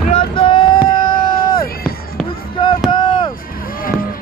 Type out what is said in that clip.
Let's go, bro!